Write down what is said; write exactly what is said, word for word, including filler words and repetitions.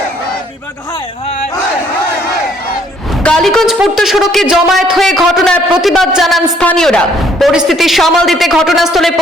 বিভাগ হায় হায়। কালীগঞ্জ পূর্ত সড়কে জমায়েত হয়ে ঘটনার প্রতিবাদ জানান স্থানীয়রা। পরিস্থিতি সামাল দিতে ঘটনাস্থলে।